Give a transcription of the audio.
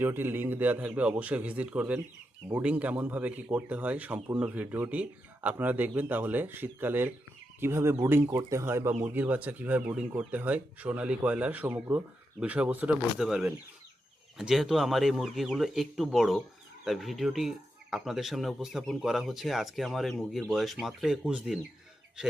ভিডিওটির লিঙ্ক দেওয়া থাকবে, অবশ্যই ভিজিট করবেন। ব্রুডিং কেমনভাবে কি করতে হয় সম্পূর্ণ ভিডিওটি আপনারা দেখবেন, তাহলে শীতকালের কিভাবে ব্রুডিং করতে হয় বা মুরগির বাচ্চা কিভাবে ব্রুডিং করতে হয় সোনালী কয়লার সমগ্র বিষয়বস্তুটা বুঝতে পারবেন। যেহেতু আমার এই মুরগিগুলো একটু বড়, তাই ভিডিওটি আপনাদের সামনে উপস্থাপন করা হচ্ছে। আজকে আমার এই মুরগির বয়স মাত্র 21 দিন।